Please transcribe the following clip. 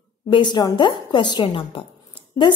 based on the question number. This